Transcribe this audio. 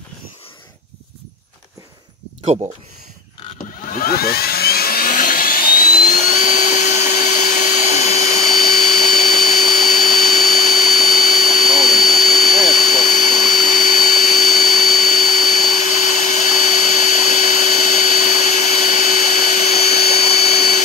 Cobalt. We good though. All that stuff is gone.